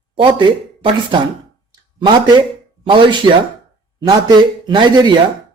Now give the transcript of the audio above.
পতে পাকিস্তান, মাতে মালয়েশিয়া, নাতে নাইজেরিয়া।